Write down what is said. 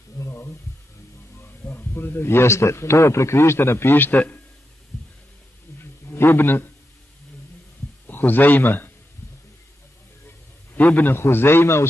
Jeste, to prekrižite, napišite Ibn Huzeima. Ibn Huzeima u